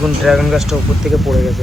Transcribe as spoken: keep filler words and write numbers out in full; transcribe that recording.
Dragon গাছটা উপর থেকে পড়ে গেছে।